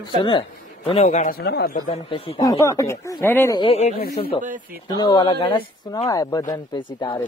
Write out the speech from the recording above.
सुन, तूने वो गाना सुना बदन पे सितारे? नहीं नहीं नहीं, एक मिनट सुन तो, तूने वो वाला गाना सुना हुआ है बदन पे सितारे?